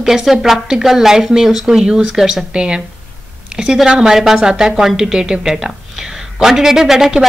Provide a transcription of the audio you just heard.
कैसे practical life में उसको यूज़ कर सकते हैं। इसी तरह हमारे पास आता है quantitative data. Quantitative data के बारे।